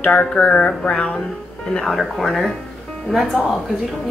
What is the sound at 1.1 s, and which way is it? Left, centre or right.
Speech, centre.